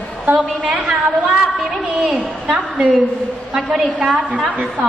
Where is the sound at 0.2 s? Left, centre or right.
Right.